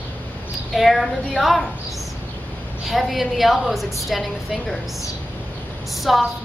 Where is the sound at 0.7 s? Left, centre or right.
Centre.